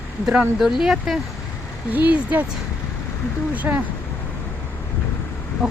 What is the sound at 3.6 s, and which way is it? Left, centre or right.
Speech, right.